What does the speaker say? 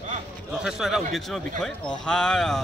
যথেষ্ট এটা উদ্বেগজনক বিষয়। অহা।